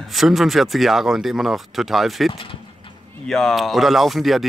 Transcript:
45 Jahre und immer noch total fit? Ja. Oder laufen dir die